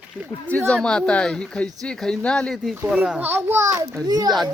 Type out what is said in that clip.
ही कुठची जमात आहे ही? खैची खैना आली ती पोरा. अरे ही.